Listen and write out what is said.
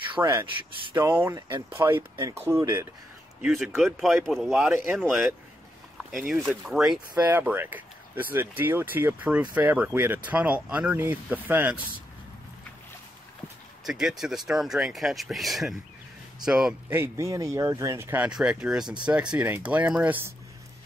Trench, stone and pipe included. Use a good pipe with a lot of inlet and use a great fabric. This is a DOT approved fabric. We had a tunnel underneath the fence to get to the storm drain catch basin. So, hey, being a yard drainage contractor isn't sexy, it ain't glamorous.